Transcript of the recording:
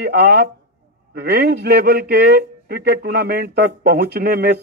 आप range level के cricket tournament तक पहुंचने में।